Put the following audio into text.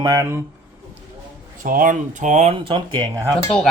มาณช้อนแก๋งอะครับ ช้อนโต๊ะก